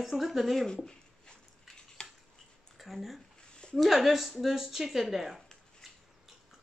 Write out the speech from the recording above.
I forgot the name. Kana? Yeah, there's chicken there.